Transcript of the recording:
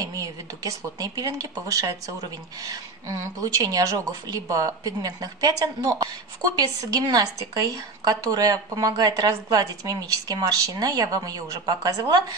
Имею в виду кислотные пилинги, повышается уровень получения ожогов либо пигментных пятен. Но вкупе с гимнастикой, которая помогает разгладить мимические морщины, я вам ее уже показывала.